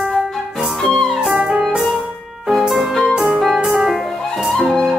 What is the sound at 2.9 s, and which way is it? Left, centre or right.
Music, centre.